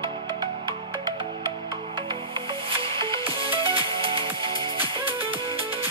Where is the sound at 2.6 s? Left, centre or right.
Right.